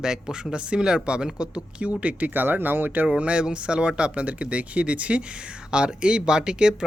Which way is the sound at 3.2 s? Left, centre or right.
Right.